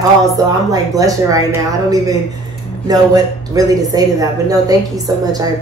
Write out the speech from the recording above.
All. So I'm like blushing right now. I don't even know what really to say to that. But no, thank you so much. I